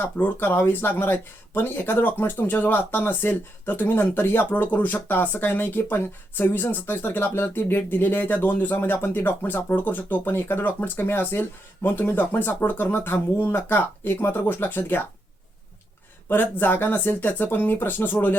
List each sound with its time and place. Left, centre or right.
0.2 s speech: left
16.3 s speech: left